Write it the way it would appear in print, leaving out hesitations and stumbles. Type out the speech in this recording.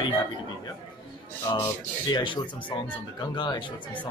Very happy to be here. Today I showed some songs on the Ganga, I showed some songs.